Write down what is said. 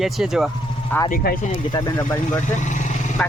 છે. જો આ દેખાય છે ને, ગીતાબેન રબારીનું ઘર છે.